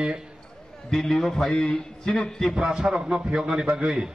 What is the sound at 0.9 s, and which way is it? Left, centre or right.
Speech, centre.